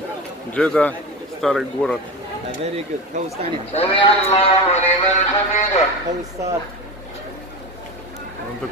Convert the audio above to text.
Джедда, старый город. Very good. How is. Вот.